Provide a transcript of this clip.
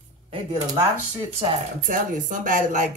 They did a lot of shit, child. I'm telling you, somebody like